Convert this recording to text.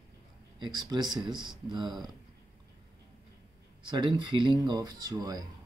Expresses the sudden feeling of joy.